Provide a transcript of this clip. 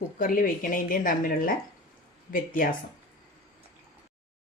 കുക്കറിൽ വയ്ക്കണതിന്റെയും തമ്മിലുള്ള വ്യത്യാസം.